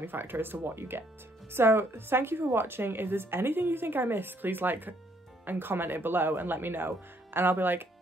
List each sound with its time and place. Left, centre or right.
0.0 s a woman's voice: right